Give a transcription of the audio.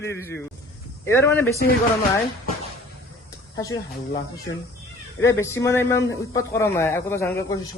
এইবাৰ মানে বেছি হেৰি কৰা নাই। চাচোন, হাল্লা চাচোন। এইবাৰ বেছি মানে ইমান উৎপাত কৰা নাই। আগতে যেনেকৈ কৰিছো।